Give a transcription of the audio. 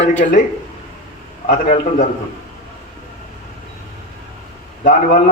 మీదకి వెళ్ళి అతను వెళ్ళటం జరుగుతుంది. దానివల్ల.